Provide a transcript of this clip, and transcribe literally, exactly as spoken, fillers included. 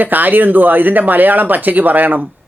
കാര്യം എന്തുവാ? ഇതിന്റെ മലയാളം പച്ചയ്ക്ക് പറയണം.